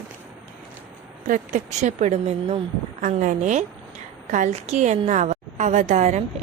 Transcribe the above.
പ്രത്യക്ഷപ്പെടുമെന്നും അങ്ങനെ കൽക്കി എന്ന അവതാരം.